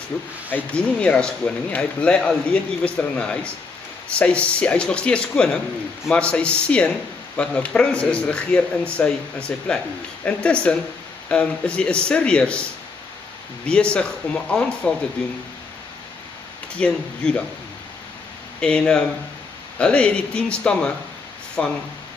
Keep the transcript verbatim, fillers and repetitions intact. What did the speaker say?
Vloek. Hy dien nie meer as koning nie. Hy bly alleen iewers in 'n huis. Sy hy is nog steeds koning, mm. maar sy seun wat nou prins is, regeer in sy in sy plek. Mm. Intussen um, is die Assiriërs besig om 'n aanval te doen teen Juda. En um, hulle het die tien stamme van